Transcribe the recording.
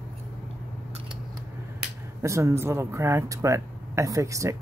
This one's a little cracked, but I fixed it.